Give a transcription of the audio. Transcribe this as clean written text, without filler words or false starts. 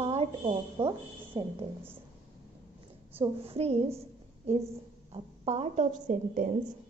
Part of a sentence. So phrase is a part of sentence.